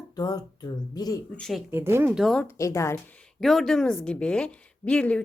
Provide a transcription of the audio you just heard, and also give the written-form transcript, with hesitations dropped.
4'tür. 1'i 3 ekledim, 4 eder. Gördüğümüz gibi 1 ile